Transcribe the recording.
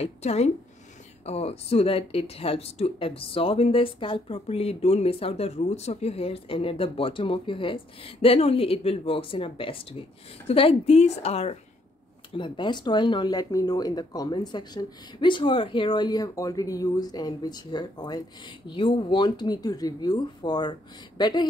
Time, so that it helps to absorb in the scalp properly. Don't miss out the roots of your hairs and at the bottom of your hairs. Then only it will works in a best way. So guys, these are my best oil. Now let me know in the comment section which hair oil you have already used and which hair oil you want me to review for better.